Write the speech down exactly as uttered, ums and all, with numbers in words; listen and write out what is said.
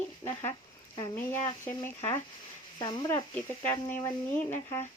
นะคะไม่ยากใช่ไหมคะ สำหรับกิจกรรมในวันนี้นะคะ